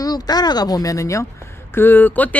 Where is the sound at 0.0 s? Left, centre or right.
Left.